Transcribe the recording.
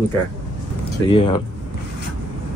क्या है? सही है यार।